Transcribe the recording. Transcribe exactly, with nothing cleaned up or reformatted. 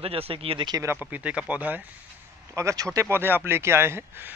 जैसे कि ये देखिए मेरा पपीते का पौधा है। तो अगर छोटे पौधे आप लेके आए हैं।